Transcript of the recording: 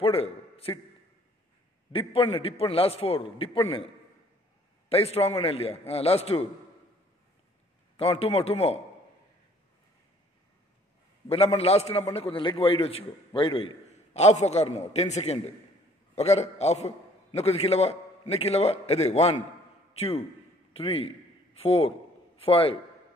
போடு. Chit. Tip பண்ணு, tip பண்ணு. Last four, tip பண்ணு. டை ஸ்ட்ராங் பண்ண இல்லையா? Last two, come on, two more, two more. இப்போ என்ன பண்ணு? லாஸ்ட் என்ன பண்ணு? கொஞ்சம் லெக் வைடு வச்சுக்கோ. Wide wide. Of உக்காரணும். 10 second உக்காரு. ஆஃப். இன்னும் கொஞ்சம் கீழே வா, இன்னும் கீழே வா. எது? 1 2 3 4 5.